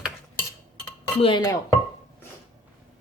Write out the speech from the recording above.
เมื่อยแล้ว